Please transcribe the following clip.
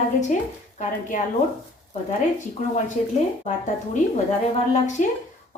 લાગે છે, કારણ કે આ લોટ વધારે ચીકણો હોય છે એટલે બાંધતા થોડી વધારે વાર લાગશે.